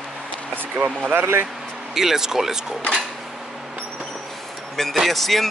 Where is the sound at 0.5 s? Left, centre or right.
Right.